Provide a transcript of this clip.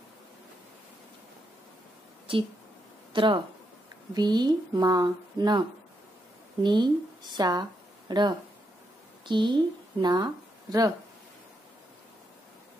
ચિત્ર, વિમાન, નિશાળ, કિનાર.